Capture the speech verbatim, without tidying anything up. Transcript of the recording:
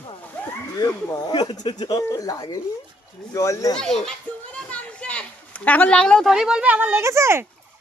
এ মা, লাগেনি, জল নেই তো। এখন লাগলেও থোড়ি বলবে আমার লেগেছে।